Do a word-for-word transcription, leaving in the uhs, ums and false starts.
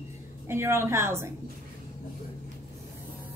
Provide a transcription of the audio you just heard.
And your own housing.